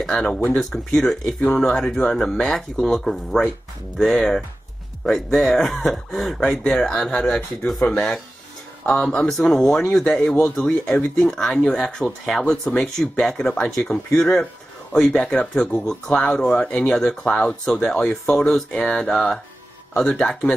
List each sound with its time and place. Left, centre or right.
0.1 s speech: centre
11.1 s speech: centre